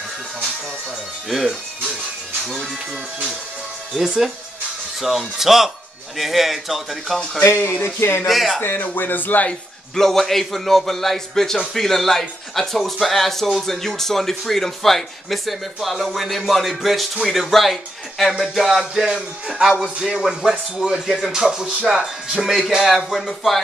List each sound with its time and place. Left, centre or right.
1.3 s speech: centre
3.9 s speech: centre
7.4 s speech: left
8.3 s speech: centre
8.8 s speech: left
9.9 s speech: centre
22.8 s speech: centre